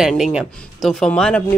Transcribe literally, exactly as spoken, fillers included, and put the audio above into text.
Trending है। तो फरमान अपनी।